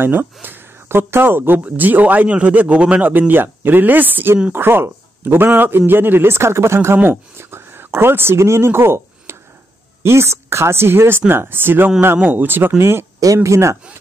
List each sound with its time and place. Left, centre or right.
0.0 s speech: right
3.1 s speech: right
4.5 s a man's voice: right
13.4 s speech: right